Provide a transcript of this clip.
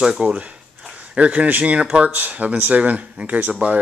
Recycled air conditioning unit parts I've been saving in case I buy